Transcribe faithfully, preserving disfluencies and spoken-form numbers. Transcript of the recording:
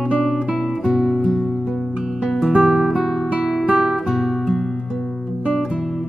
(no speech)